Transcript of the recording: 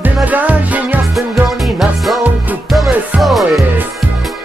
Gdy na gazie miastem goni, na stołku to wesoło jest.